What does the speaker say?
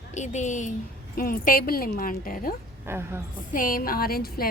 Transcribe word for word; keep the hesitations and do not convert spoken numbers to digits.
ఇది టేబుల్ నిమ్మ అంటారు. ఆహా. Same orange flavour.